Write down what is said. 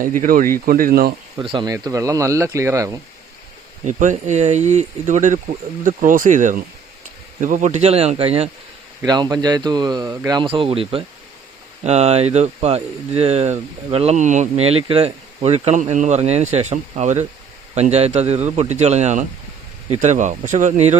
ഇതികൂടെ ഒഴുകിക്കൊണ്ടിരുന്ന ഒരു സമയത്ത് വെള്ളം നല്ല ക്ലിയറായിരുന്നു. ഇപ്പോൾ ഇതിവിടെ ഒരു ഇത് ക്രോസ് ചെയ്തായിരുന്നു. ഇതിപ്പോൾ പൊട്ടിച്ചളഞ്ഞാണ്. കഴിഞ്ഞ ഗ്രാമപഞ്ചായത്ത് ഗ്രാമസഭ കൂടിയപ്പോൾ ഇത് വെള്ളം മേലിക്കൂടെ ഒഴുക്കണം എന്ന് പറഞ്ഞതിന് ശേഷം അവർ പഞ്ചായത്ത് അധികൃതർ പൊട്ടിച്ചു കളഞ്ഞാണ് ഇത്രയും ഭാഗം. പക്ഷേ നീര്.